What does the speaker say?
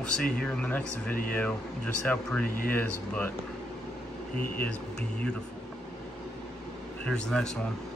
We'll see here in the next video just how pretty he is, but he is beautiful. Here's the next one.